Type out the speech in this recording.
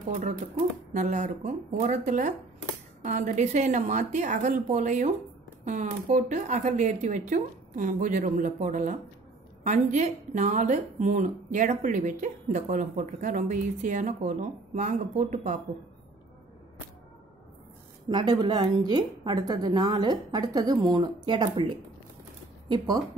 போடுறதுக்கும் நல்லாயிருக்கும். ஓரத்தில் அந்த டிசைனை மாற்றி அகல் போலையும் போட்டு அகல் ஏற்றி வச்சும் பூஜை ரூமில் போடலாம். 5 4 3 எடப்புள்ளி வச்சு இந்த கோலம் போட்டிருக்கேன். ரொம்ப ஈஸியான கோலம். வாங்க போட்டு பார்ப்போம். நடுவில் 5, அடுத்தது 4, அடுத்தது 3 எடப்புள்ளி. இப்போது